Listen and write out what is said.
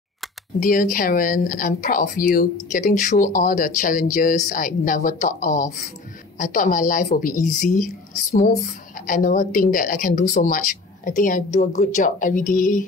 Dear Karen, I'm proud of you getting through all the challenges I never thought of. I thought my life would be easy, smooth. I never think that I can do so much. I think I do a good job every day.